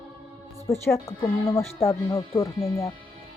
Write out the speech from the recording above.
З початку повномасштабного вторгнення.